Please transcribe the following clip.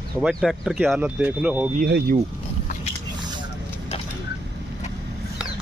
तो भाई ट्रैक्टर की हालत देख लो, होगी है यू.